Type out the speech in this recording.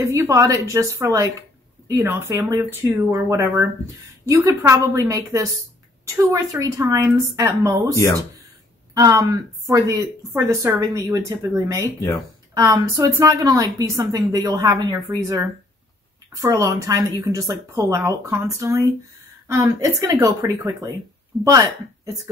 If you bought it just for like, you know, a family of two or whatever, you could probably make this 2 or 3 times at most. Yeah. For the serving that you would typically make. Yeah. So it's not going to like be something that you'll have in your freezer for a long time that you can just like pull out constantly. It's going to go pretty quickly, but it's good.